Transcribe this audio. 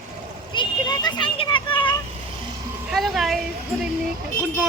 দেখতে থাকো, সঙ্গে থাকো। Hello guys, good evening, good.